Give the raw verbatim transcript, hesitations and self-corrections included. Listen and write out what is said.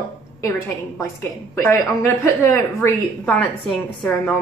Irritating my skin. But so I'm going to put the rebalancing serum on.